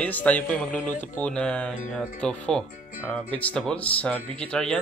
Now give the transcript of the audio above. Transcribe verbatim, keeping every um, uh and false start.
Tayo po ay magluluto po ng uh, tofu, uh, vegetables, uh, vegetarian.